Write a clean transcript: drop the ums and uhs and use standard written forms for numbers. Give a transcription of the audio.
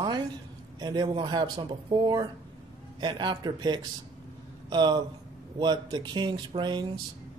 And then we're gonna have some before and after pics of what the King Springs